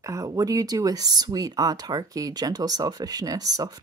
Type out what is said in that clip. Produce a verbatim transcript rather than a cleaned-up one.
Uh, what do you do with sweet autarky, gentle selfishness, self